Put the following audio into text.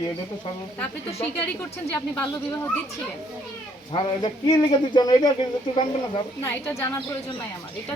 এটা তো স্যার। আপনি তো স্বীকারই করছেন যে আপনি বাল্যবিবাহ দিচ্ছিলেন। স্যার, এটা কি লিখে দিচ্ছেন, এটা কিন্তু একটু জানবেন না স্যার? না, এটা জানার প্রয়োজন নাই আমার। এটা।